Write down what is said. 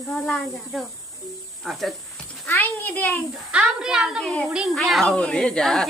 Dola ja. Do. Acha. Aing idiyaing. Auri am do huding geya. Auri ja.